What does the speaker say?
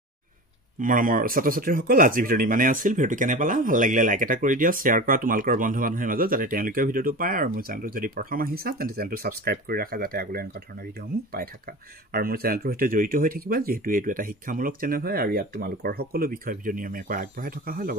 মৰমৰ ছাত্ৰ ছাত্ৰীসকল, আজি ভিডিঅ'টো ইমানেই আছিল। ভিডিঅ'টো কেনে পালা? ভাল লাগিলে লাইক এটা কৰি দিয়া, শ্বেয়াৰ কৰা তোমালোকৰ বন্ধু বান্ধৱীৰ মাজত, যাতে তেওঁলোকেও ভিডিঅ'টো পায়। আৰু মোৰ চেনেলটো যদি প্ৰথম আহিছা, তেন্তে চেনেলটো ছাবস্ক্ৰাইব কৰি ৰাখা, যাতে আগলৈ এনেকুৱা ধৰণৰ ভিডিঅ'সমূহ পাই থাকা। আৰু মোৰ চেনেলটোৰ সৈতে জড়িত হৈ থাকিবা, যিহেতু এইটো এটা শিক্ষামূলক চেনেল হয় আৰু ইয়াত তোমালোকৰ সকলো বিষয় ভিডিঅ' নিয়মীয়াকৈ আগবঢ়াই থকা হয়। লগত।